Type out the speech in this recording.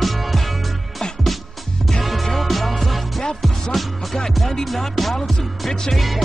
Having girl problems, I'm bad for son. I got 99 problems and bitch ain't one.